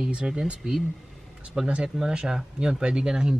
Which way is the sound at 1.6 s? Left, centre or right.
Right.